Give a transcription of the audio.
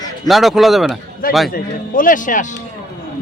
না, ওটা খোলা যাবে না ভাই। বলে শেষ।